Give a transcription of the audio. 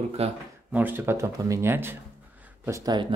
Можете потом поменять, поставить на